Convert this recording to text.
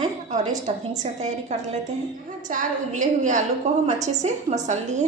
और स्टफिंग से तैयारी कर लेते हैं। यहाँ 4 उबले हुए आलू को हम अच्छे से मसल लिए।